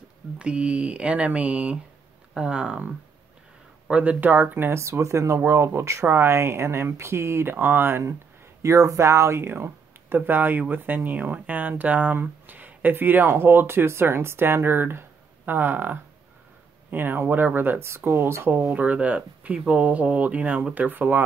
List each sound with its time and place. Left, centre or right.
0.4 s speech: centre
3.9 s speech: right
5.4 s speech: right
7.5 s speech: right
8.6 s speech: right
9.5 s speech: right
17.8 s speech: right
18.7 s speech: right